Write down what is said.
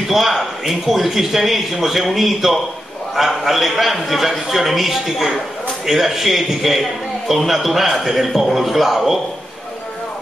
Spirituale in cui il cristianesimo si è unito alle grandi tradizioni mistiche ed ascetiche connaturate nel popolo slavo.